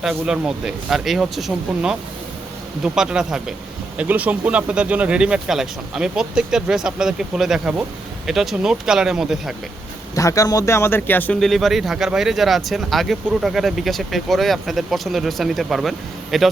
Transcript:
গুলোর মধ্যে। আর এই হচ্ছে সম্পূর্ণ দোপাট্টাটা থাকবে। এগুলো সম্পূর্ণ আপনাদের জন্য রেডিমেড কালেকশন। আমি প্রত্যেকটা ড্রেস আপনাদেরকে খুলে দেখাবো। এটা হচ্ছে নোট কালারের মধ্যে থাকবে। ঢাকার মধ্যে আমাদের cash on delivery, ঢাকার বাইরে যারা আছেন আগে পুরো টাকাটা বিকাশে পে করে আপনাদের পছন্দের ড্রেসটা নিতে পারবেন। এটা।